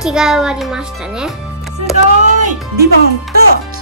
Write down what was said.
着替え終わりましたね。すごい。リボンと。